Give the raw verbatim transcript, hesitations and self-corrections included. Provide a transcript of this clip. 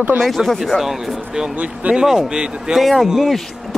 Totalmente. Tem alguns que são, tem alguns que todo Meu irmão, respeito, tem, tem alguns.